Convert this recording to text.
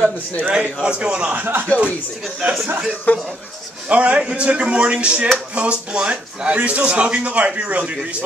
Right? What's going on? Go easy. All right, you took a morning shit post blunt. Were you still smoking? All right, be real, dude. Were you